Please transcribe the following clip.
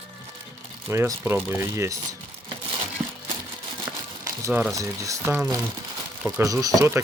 Ну, я спробую, есть. Зараз я дістану, покажу, що таке.